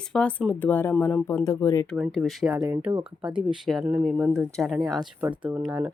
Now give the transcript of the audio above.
విశ్వాసము ద్వారా మనం పొందగోరేటువంటి విషయాలు ఏంటో ఒక 10 విషయాలను మీ ముందు ఉంచాలని ఆశపడుతూ ఉన్నాను.